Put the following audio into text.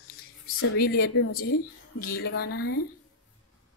सभी लेयर पे मुझे घी लगाना है।